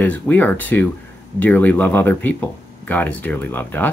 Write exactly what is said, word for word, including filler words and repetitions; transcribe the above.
Is we are to dearly love other people. God has dearly loved us.